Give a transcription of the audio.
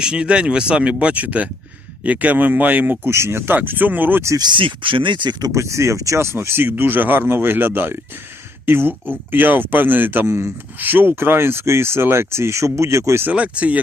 Сьогоднішній день ви самі бачите, яке ми маємо кущення. Так, в цьому році всіх пшениці, хто посіяв вчасно, всіх дуже гарно виглядають. І я впевнений, там, що української селекції, що будь-якої селекції.